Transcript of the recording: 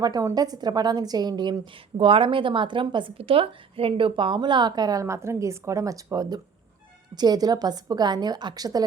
చిత్రపటం ఉంటే చిత్రపటానికి చేయండి. గోడ మీద మాత్రం పసుపుతో 2 పాముల ఆకారాలు మాత్రం గీసుకోవడం మర్చిపోవద్దు. చేతిలో పసుపు కానీ అక్షతలు.